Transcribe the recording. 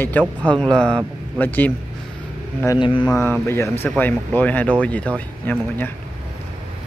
Chốt hơn là livestream nên em bây giờ em sẽ quay một đôi hai đôi gì thôi nha mọi người nha.